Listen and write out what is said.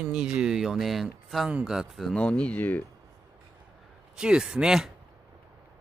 2024年3月の29ですね。